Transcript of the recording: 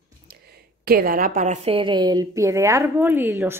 Quedará para hacer el pie de árbol y los